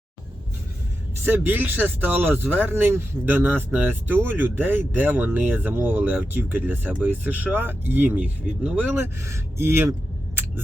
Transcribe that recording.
Все більше стало звернень до нас на СТО людей, де вони замовили автівки для себе із США, їм їх відновили. І